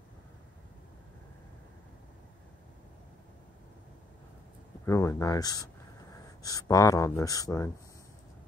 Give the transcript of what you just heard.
Really nice spot on this thing.